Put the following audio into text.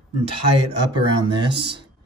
and tie it up around this.